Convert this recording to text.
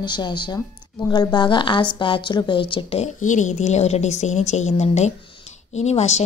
ശേഷം മുകൾ ഭാഗം ആ സ്പാച്ചുല ഉപയോഗിച്ചിട്ട് ഈ രീതിയിൽ ഒരു ഡിസൈൻ ചെയ്യുന്നുണ്ട്. ഇനി വശം.